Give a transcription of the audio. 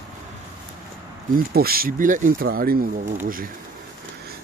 Impossibile entrare in un luogo così.